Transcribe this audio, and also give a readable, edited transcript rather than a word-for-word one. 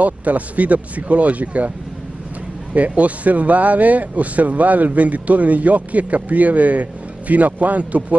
Lotta, la sfida psicologica, è osservare il venditore negli occhi e capire fino a quanto può.